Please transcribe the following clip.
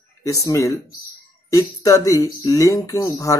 Smell ইত্যাদি linking.